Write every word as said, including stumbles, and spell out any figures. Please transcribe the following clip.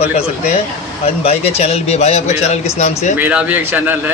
कर सकते हैं। और भाई का चैनल भी है। भाई आपका चैनल किस नाम से है? मेरा भी एक चैनल है।